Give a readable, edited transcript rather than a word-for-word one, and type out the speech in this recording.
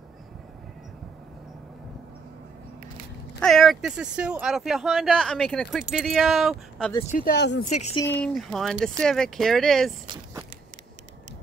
Hi Eric, this is Sue, AutoFair Honda. I'm making a quick video of this 2016 Honda Civic. Here it is.